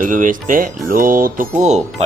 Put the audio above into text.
అడుగు వేస్తే లోతుకు.